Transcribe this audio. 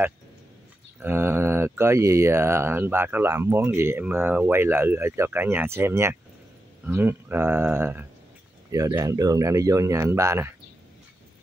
Có gì anh ba có làm món gì em quay lại cho cả nhà xem nha. Giờ đường đang đi vô nhà anh ba nè.